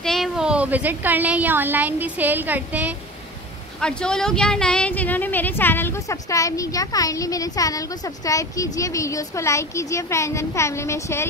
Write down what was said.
हैं वो विज़िट कर लें या ऑनलाइन भी सेल करते हैं। और जो लोग यहाँ नए हैं जिन्होंने मेरे चैनल को सब्सक्राइब नहीं किया, काइंडली मेरे चैनल को सब्सक्राइब कीजिए, वीडियोस को लाइक कीजिए, friends and family में शेयर।